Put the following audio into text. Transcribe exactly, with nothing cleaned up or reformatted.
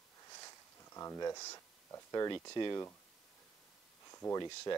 On this, a thirty-two forty-six.